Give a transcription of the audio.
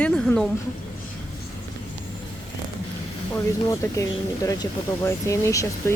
Гном. О, візьму такий, він мені, до речі, подобається. І нижче стоїть.